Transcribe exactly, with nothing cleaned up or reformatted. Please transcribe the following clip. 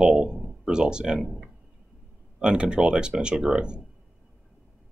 Hole results in uncontrolled exponential growth.